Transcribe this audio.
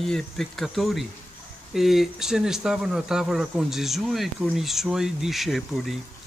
E peccatori e se ne stavano a tavola con Gesù e con i suoi discepoli.